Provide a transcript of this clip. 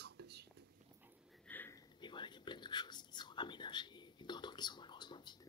De suite. Mais voilà, il y a plein de choses qui sont aménagées et d'autres qui sont malheureusement vides.